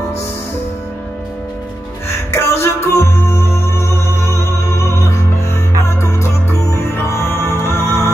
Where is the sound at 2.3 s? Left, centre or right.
Left.